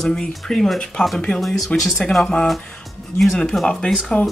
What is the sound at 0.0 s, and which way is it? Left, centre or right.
Speech, centre.